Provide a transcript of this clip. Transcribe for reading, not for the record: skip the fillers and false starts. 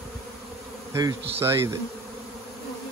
Who's to say that?